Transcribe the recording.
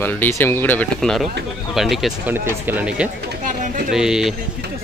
వాళ్ళు డీసీఎం కూడా పెట్టుకున్నారు బండికి వేసుకొని తీసుకెళ్ళడానికి. మరి.